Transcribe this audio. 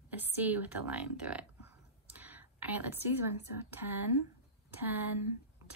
The C with the line through it. All right, let's do these ones. So 10, 10,